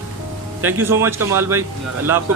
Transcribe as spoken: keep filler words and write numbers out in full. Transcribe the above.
Thank you so much कमाल भाई, अल्लाह आपको।